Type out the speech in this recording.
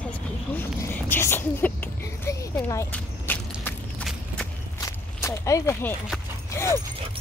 There's people. Just look and like, so over here.